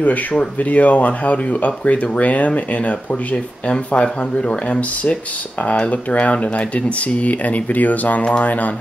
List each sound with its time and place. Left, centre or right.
0.0 s speech: left